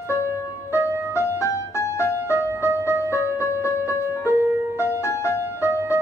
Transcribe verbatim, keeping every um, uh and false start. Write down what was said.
(no speech)